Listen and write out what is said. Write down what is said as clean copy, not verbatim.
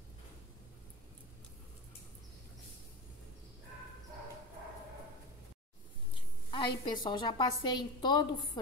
Aí, pessoal, já passei em todo o